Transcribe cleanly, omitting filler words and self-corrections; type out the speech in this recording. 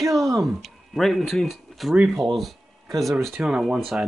Kill him! Right between three poles, because there was two on that one side.